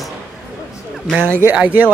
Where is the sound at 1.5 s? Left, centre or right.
Right.